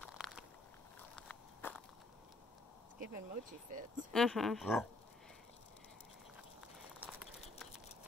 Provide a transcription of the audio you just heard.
It's giving Mochi fits. Uh-huh.